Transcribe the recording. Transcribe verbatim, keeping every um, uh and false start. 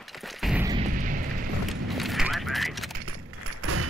Flashbang.